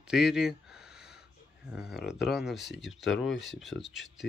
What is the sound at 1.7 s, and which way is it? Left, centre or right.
Speech, centre.